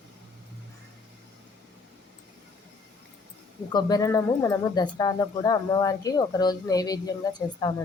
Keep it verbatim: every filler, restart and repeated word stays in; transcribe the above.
ఈ కొబ్బరన్నము మనము దసరాలో కూడా అమ్మవారికి ఒకరోజు నైవేద్యంగా చేస్తాము.